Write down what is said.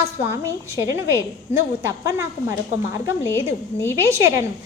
స్వామి శరణు వేడు. నువ్వు తప్ప నాకు మరొక మార్గం లేదు. నీవే శరణు.